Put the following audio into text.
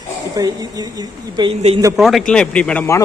இப்போ இந்த ப்ராடக்ட்லாம் எப்படி மேடம்?